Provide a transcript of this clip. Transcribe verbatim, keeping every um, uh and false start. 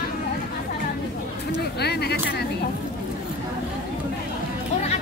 Menurut eh nek kasarane.